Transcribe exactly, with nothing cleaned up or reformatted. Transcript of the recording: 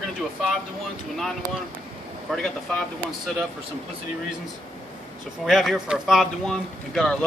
We're gonna do a five to one to a nine to one. I've already got the five to one set up for simplicity reasons. So for what we have here for a five to one, we've got our